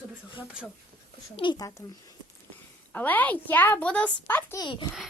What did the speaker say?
Пішов, пішов, пішов. Мій тато. Але я буду спатки.